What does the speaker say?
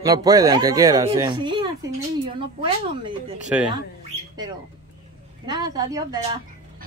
No puede, aunque quiera, sí. Sí, así me dijo, yo no puedo, me dice. Sí. ¿Verdad? Pero gracias a Dios, ¿verdad?